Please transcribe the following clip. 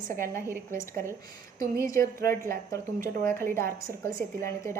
सगळ्यांना ही रिक्वेस्ट करेल, तुम्ही जर रडलात तर तुमच्या डोळ्याखाली डार्क सर्कल्स येतील आणि ते.